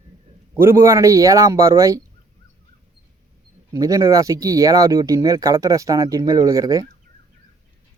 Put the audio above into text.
குரு பகவானுடைய ஏழாம் பார்வை மிதுன ராசிக்கு ஏழாவது வீட்டின் மேல் கலத்திரஸ்தானத்தின் மேல் விழுகிறது.